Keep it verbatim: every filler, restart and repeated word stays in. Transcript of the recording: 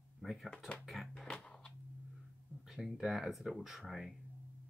Makeup top cap. Cleaned out as a little tray.